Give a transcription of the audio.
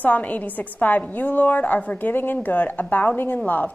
Psalm 86:5, You, Lord, are forgiving and good, abounding in love,